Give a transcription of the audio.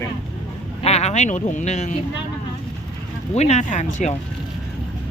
เอาให้หนูถุงหนึ่ง ชิมได้นะคะ อุ้ยน่าทานเชียว